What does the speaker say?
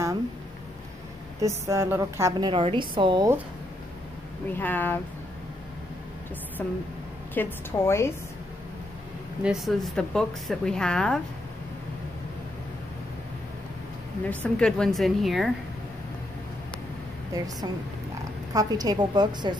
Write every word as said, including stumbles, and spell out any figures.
This uh, little cabinet already sold. We have just some kids' toys. This is the books that we have. And there's some good ones in here. There's some uh, coffee table books. There's